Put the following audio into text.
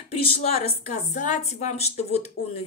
Пришла рассказать вам, что вот он.